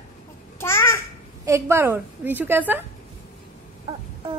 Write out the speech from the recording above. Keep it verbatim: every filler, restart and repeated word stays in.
अच्छा। एक बार और, विशु कैसा?